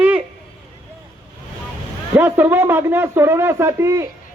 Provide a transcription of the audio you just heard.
या सर्व मागण्या सोडवण्यासाठी.